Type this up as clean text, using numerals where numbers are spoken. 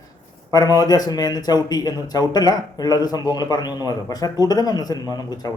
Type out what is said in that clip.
പരമാവധി ആ സിനിമയെന്ന് ചവിട്ടി എന്ന്, ചവിട്ടല്ല, ഉള്ളത് സംഭവങ്ങൾ പറഞ്ഞു എന്ന് മാത്രം. പക്ഷേ തുടരും എന്ന സിനിമ നമുക്ക്